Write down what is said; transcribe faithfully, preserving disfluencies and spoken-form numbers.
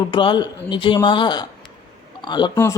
உற்றால் நிச்சயமாக லக்னோ.